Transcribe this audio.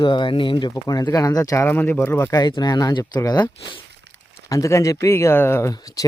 అవన్నీ ఏం చెప్పుకోండి, ఎందుకంటే అంతా చాలామంది బర్రెలు బక్కా అవుతున్నాయన్న అని చెప్తారు కదా, అందుకని చెప్పి ఇక.